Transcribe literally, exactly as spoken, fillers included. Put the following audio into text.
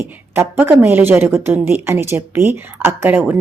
తప్పక మేలు జరుగుతుంది అని చెప్పి అక్కడ ఉన్న.